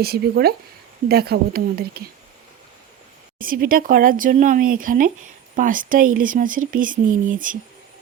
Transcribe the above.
Recipe করে দেখাবো তোমাদেরকে। রেসিপিটা করার জন্য আমি এখানে 5টা ইলিশ মাছের পিস নিয়ে নিয়েছি।